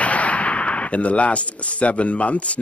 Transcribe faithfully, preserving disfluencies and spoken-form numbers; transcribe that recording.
In the last seven months,